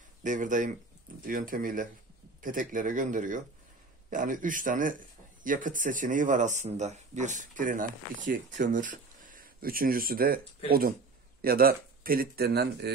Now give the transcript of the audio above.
Devir daim yöntemiyle peteklere gönderiyor. Yani 3 tane yakıt seçeneği var aslında. Bir pirina, iki kömür, üçüncüsü de pelit odun ya da pelit denilen.